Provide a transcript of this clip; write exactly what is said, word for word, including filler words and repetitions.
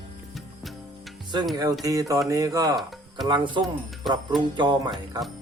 ซึ่ง LT ตอนนี้ก็กำลังซุ่มปรับปรุงจอใหม่ครับ